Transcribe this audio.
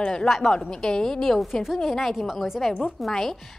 Loại bỏ được những cái điều phiền phức như thế này thì mọi người sẽ phải root máy.